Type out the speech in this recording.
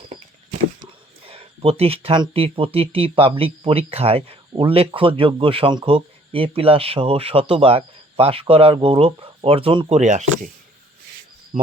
প্রতিষ্ঠানটির প্রতিটি পাবলিক পরীক্ষায় উল্লেখযোগ্য সংখ্যক A+ সহ শতভাগ পাশ করার গৌরব অর্জন করে আসছে।